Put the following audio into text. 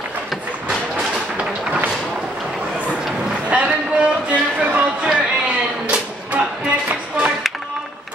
Evan Gould, Jennifer Vulture, and Patrick Sparks, Paul.